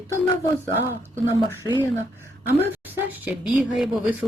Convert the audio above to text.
то на возах, то на машинах, а ми все ще бігаємо,